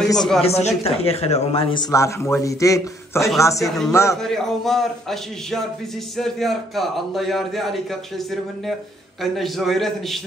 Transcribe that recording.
Gg-as ijj n taḥiyya i xali Ɛumar, ini-as Allah yerḥem lwalidin. Truḥ ɣas iḍennaḍ. Xali Ɛumar, ac ijj Ṛebbi zi sser di rqaɛ. Allah yarḍi ɛlik, aqc asirem-nni. Qa inna-c Zuhir,